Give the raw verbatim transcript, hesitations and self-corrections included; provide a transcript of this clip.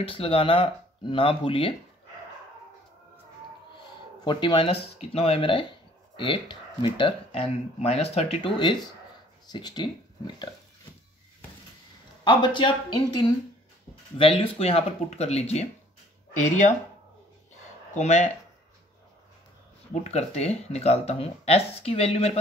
लगाना ना भूलिए। फोर्टी माइनस कितना हुआ है मेरा? Eight meter and minus thirty two is sixteen meter। अब बच्चे, आप इन तीन वैल्यूज को यहां पर पुट कर लीजिए। एरिया को मैं पुट करते निकालता हूं। एस की वैल्यू मेरे पास।